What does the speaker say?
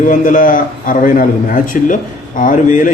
264 మ్యాచ్ల్లో 6,000.